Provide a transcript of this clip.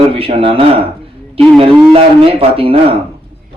ஒரு விஷயம் என்னன்னா, டீம் எல்லாருமே பார்த்தீங்கன்னா.